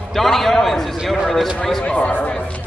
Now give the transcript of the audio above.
Donnie Owens is the owner of this race car.